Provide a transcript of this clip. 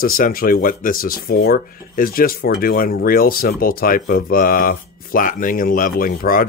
Essentially what this is for is just for doing real simple type of flattening and leveling projects.